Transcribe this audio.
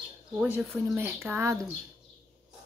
Hoje eu fui no mercado.